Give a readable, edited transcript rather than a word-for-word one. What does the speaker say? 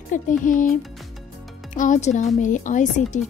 करते हैं। आज जनाब मेरी ICT।